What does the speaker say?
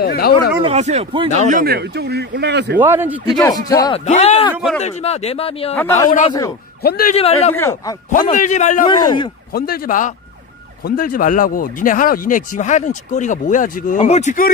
나오라고. 올라가세요. 보행자 위험해요. 이쪽으로 올라가세요. 뭐 하는 짓들이야 진짜. 나 건들지 마. 내 맘이야. 나오라고. 건들지 말라고. 건들지 말라고. 건들지 마. 건들지 말라고. 니네 하라. 니네 지금 하는 짓거리가 뭐야 지금? 뭐 짓거리.